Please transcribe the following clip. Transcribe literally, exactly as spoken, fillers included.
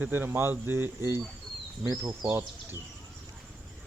ক্ষেতের মাঝ দিয়ে এই মেঠো পথটি।